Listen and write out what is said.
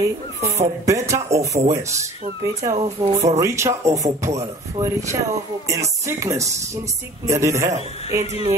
For better or for worse, For better or for worse, for richer or for poorer, for richer or for in sickness in sickness and in health, and in